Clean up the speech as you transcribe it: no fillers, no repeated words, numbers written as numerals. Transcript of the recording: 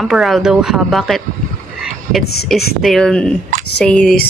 Radoha, bakit it's still says.